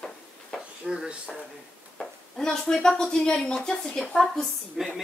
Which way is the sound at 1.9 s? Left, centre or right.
Centre.